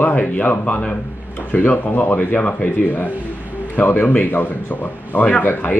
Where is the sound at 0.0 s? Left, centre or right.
Left.